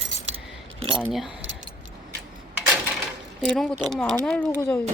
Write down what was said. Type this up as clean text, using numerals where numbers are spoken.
이거 아니야. 근데 이런 거 너무 아날로그적이고.